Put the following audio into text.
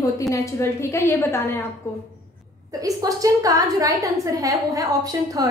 होती नेचुरल, ठीक है, ये बताना है आपको। तो इस क्वेश्चन का जो राइट आंसर है वो है ऑप्शन थर्ड।